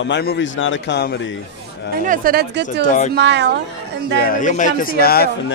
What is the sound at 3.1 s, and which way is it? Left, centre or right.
Speech, right.